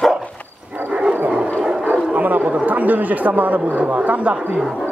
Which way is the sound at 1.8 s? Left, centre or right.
Right.